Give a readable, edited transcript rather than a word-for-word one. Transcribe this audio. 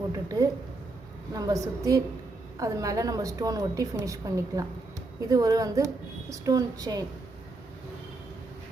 போட்டுட்டு நம்ம சுற்றி அது மேலே நம்ம ஸ்டோன் ஒட்டி ஃபினிஷ் பண்ணிக்கலாம். இது ஒரு வந்து ஸ்டோன் செயின்.